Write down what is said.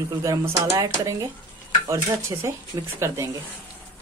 बिल्कुल गरम मसाला ऐड करेंगे और इसे अच्छे से मिक्स कर देंगे।